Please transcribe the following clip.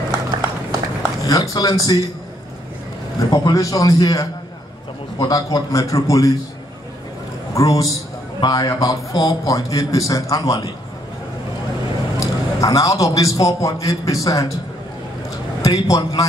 Your Excellency, the population here, Port Harcourt Metropolis, grows by about 4.8% annually. And out of this 4.8%, 3.9